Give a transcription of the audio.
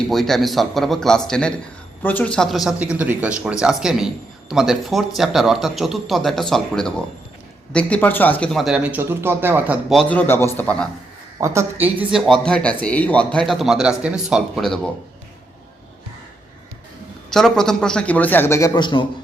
বইটা আমি সলভ করাবো। ক্লাস 10-এর প্রচুর ছাত্রছাত্রী কিন্তু রিকোয়েস্ট করেছে। আজকে আমি তোমাদের ফোর্থ চ্যাপ্টার অর্থাৎ চতুর্থ অধ্যায়টা সলভ করে দেবো। দেখতে পারছো, আজকে তোমাদের আমি চতুর্থ অধ্যায় অর্থাৎ বজ্র ব্যবস্থাপনা, অর্থাৎ এই যে যে অধ্যায়টা আছে, এই অধ্যায়টা তোমাদের আজকে আমি সলভ করে দেবো। চলো, প্রথম প্রশ্ন কি বলেছে? এক দাগের প্রশ্ন।